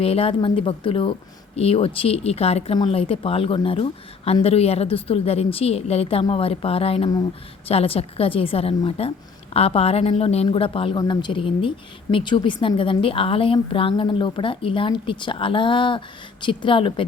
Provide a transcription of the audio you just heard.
వేలాది మంది భక్తులు వచ్చి ఈ కార్యక్రమంలో అయితే పాల్గొన్నారు. అందరూ ఎర్ర దుస్తులు ధరించి లలితామ్మవారి పారాయణము చాలా చక్కగా చేశారనమాట. ఆ పారాయణంలో నేను కూడా పాల్గొనడం జరిగింది. మీకు చూపిస్తున్నాను కదండి, ఆలయం ప్రాంగణం లోపల ఇలాంటి చాలా చిత్రాలు.